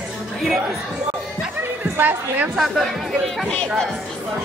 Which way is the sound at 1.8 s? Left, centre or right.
Right.